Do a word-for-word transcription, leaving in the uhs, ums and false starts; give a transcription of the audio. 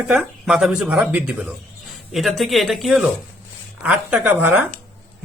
টাকা মাথা পিছু ভাড়া বৃদ্ধি পেল। এটা থেকে এটা কি হলো? আট টাকা ভাড়া।